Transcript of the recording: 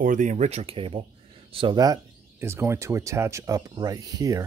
or the enricher cable. So that is going to attach up right here.